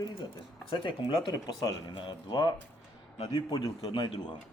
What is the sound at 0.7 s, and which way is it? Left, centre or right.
Speech, left.